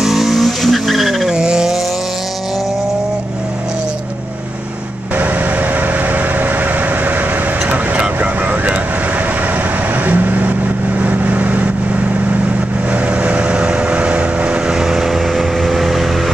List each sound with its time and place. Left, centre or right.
0.0 s vehicle: centre
1.3 s vehicle: centre
5.1 s vehicle: right
10.0 s vehicle: right
14.7 s vehicle: centre